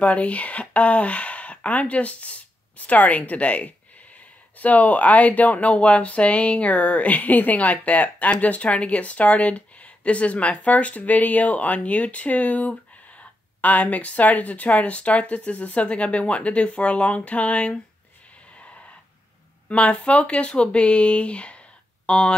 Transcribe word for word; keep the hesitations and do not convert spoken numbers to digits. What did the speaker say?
Everybody. Uh, I'm just starting today. So I don't know what I'm saying or anything like that. I'm just trying to get started. This is my first video on YouTube. I'm excited to try to start this. This is something I've been wanting to do for a long time. My focus will be on